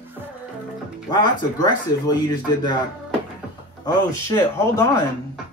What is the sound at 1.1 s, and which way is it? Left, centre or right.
Speech, centre.